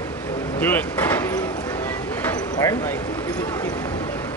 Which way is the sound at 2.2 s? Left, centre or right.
Centre.